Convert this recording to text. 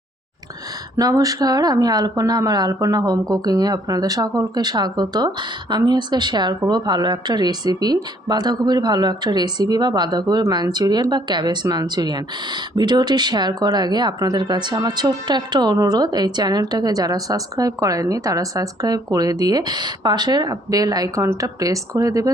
নমস্কার, আমি আলপনা, আমার আলপনা হোম কুকিংয়ে আপনাদের সকলকে স্বাগত। আমি আজকে শেয়ার করব ভালো একটা রেসিপি, বাঁধাকপির ভালো একটা রেসিপি বা বাঁধাকপির মাঞ্চুরিয়ান বা ক্যাবেজ মাঞ্চুরিয়ান। ভিডিওটি শেয়ার করার আগে আপনাদের কাছে আমার ছোট্ট একটা অনুরোধ, এই চ্যানেলটাকে যারা সাবস্ক্রাইব করেননি তারা সাবস্ক্রাইব করে দিয়ে পাশের বেল আইকনটা প্রেস করে দেবে।